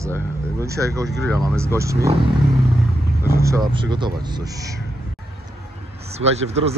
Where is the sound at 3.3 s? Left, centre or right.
Centre.